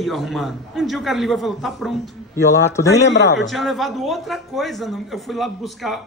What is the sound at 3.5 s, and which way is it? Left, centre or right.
A man's voice, centre.